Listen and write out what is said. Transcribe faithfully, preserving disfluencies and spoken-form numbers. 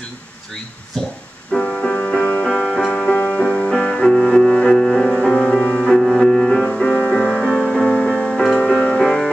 Two, three, four.